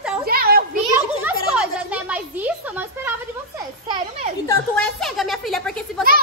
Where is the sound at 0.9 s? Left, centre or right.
Centre.